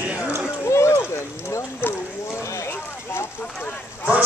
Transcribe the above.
First.